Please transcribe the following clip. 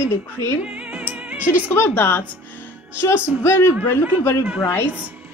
The cream, she discovered that she was very bright, looking very bright.